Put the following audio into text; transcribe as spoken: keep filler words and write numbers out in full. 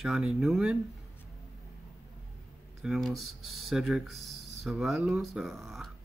Johnny Newman. Tenemos Cedric Ceballos. Ah.